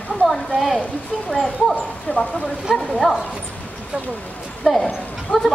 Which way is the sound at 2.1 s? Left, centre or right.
Left.